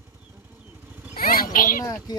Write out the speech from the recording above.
हाँ, बोलना कि।